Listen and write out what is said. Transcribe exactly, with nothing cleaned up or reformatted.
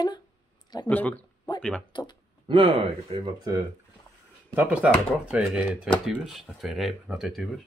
Lijkt me leuk. Dat is goed. Mooi. Prima. Top. Nou, ik heb even wat uh, tandpasta gekocht. Twee, twee tubes. Nou, twee repen, nou twee tubes.